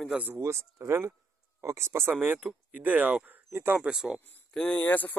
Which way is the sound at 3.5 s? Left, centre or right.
Right.